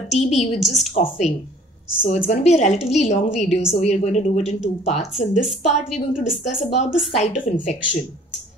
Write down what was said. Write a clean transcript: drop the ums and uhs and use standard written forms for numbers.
TB with just coughing. So it's going to be a relatively long video, so we are going to do it in two parts. In this part, we're going to discuss about the site of infection.